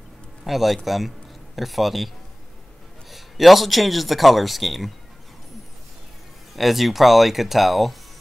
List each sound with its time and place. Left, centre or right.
0.4 s a man's voice: centre
3.1 s speech: centre
6.5 s speech: centre